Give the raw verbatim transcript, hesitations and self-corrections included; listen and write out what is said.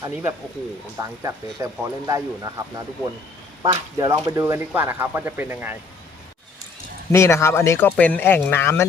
อันนี้แบบโอ้โหดังจัดเลยแต่พอเล่นได้อยู่นะครับนะทุกคนไปเดี๋ยวลองไปดูกันดีกว่านะครับว่าจะเป็นยังไง นี่นะครับ อันนี้ก็เป็นแอ่งน้ำนั่น